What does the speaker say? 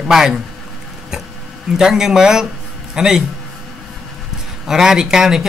បែងអញ្ចឹងយើងមើលអានេះរ៉ាឌីកាល់នៃ។